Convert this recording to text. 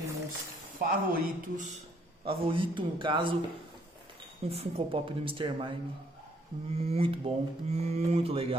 Favoritos, favorito no caso, um Funko Pop do Mr. Mime. Muito bom, muito legal.